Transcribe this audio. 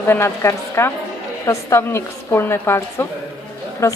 Nadgarstka, prostownik wspólny palców.